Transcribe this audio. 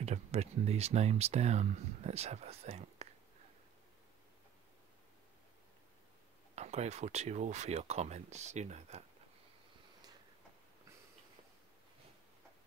Should have written these names down. Let's have a think. I'm grateful to you all for your comments, you know that.